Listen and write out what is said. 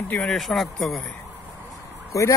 Antibody শনাক্ত করে। কইরা।